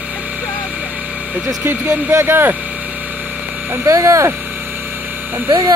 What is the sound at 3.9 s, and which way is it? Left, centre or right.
Speech, right.